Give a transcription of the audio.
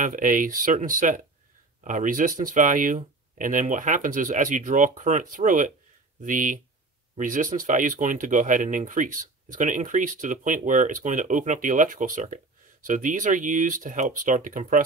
Have a certain set resistance value, and then what happens is as you draw current through it, the resistance value is going to go ahead and increase. It's going to increase to the point where it's going to open up the electrical circuit. So these are used to help start the compressor.